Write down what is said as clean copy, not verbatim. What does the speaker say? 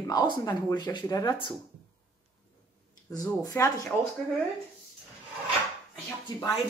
Aus und dann hole ich euch wieder dazu. So, fertig ausgehöhlt. Ich habe die beiden.